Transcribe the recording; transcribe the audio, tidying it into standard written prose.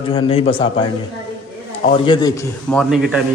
जो है नहीं बसा पाएंगे। और ये देखिए मॉर्निंग के टाइम।